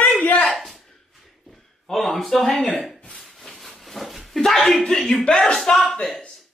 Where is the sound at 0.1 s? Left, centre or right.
Left.